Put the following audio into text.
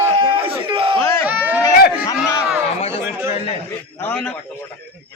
ओय, थांब ना. कामाच्या गोष्टी राहिल्या. हो ना.